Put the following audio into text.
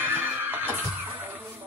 (no speech)